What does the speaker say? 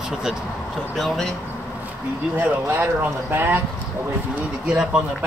With the towability. You do have a ladder on the back. That way if you need to get up on the back.